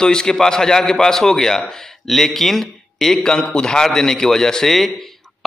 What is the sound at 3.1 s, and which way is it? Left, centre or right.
A man's voice, centre.